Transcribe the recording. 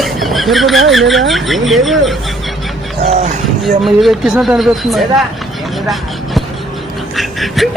సరిపోదా లేదా? ఏం లేదు. ఈ అమ్మ ఏదో ఎక్కేసినట్టు అనిపిస్తుంది. లేదా? ఏం లేదా?